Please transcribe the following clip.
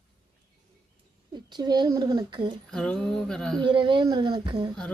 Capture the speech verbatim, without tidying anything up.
வெற்றிவேல் முருகனுக்கு. அரோகரா. வீரவேல் முருகனுக்கு.